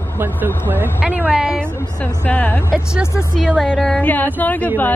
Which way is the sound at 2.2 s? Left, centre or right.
Left.